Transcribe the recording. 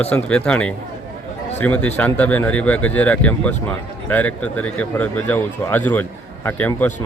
વસંત પેથાણી, શ્રીમતી શાંતાબેન હરિભાઈ ગજેરા કેમ્પસમાં ડાયરેક્ટર તરીકે ફરજ બજાવું છું. આજરોજ આ કેમ્પસમાં.